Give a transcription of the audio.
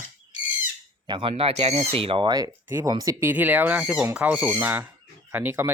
อย่าง Honda Jazz เนี่ย400ที่ผม10 ปีที่แล้วนะ ที่ผมเข้าศูนย์มา คันนี้ก็ไม่